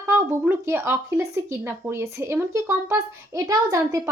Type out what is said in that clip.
ও বুবলুকে অখিলেশই kidnap করিয়েছে। এমনকি compass এটাও জানতে।